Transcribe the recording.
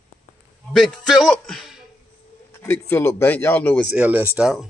Big Philip. Big Philip Bank. Y'all know it's LS'd out.